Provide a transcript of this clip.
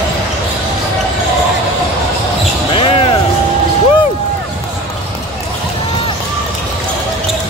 Man. Woo!